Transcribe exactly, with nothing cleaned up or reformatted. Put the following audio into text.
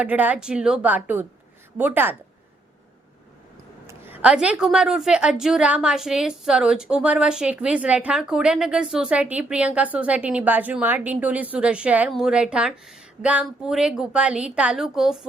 ગઢડા, જિલ્લો બાટોદ બોટાદ. અજય કુમાર ઉર્ફે અજ્જુ રામ આશરે સરોજ, ઉંમર વર્ષ એકવીસ, રહેઠાણ ખોડિયારનગર સોસાયટી, પ્રિયંકા સોસાયટીની બાજુમાં, ડિંડોલી, સુરત શહેર. મૂળ રહેઠાણ ગામ પૂરે ગોપાલી, તાલુકો.